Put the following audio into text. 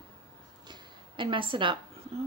and mess it up.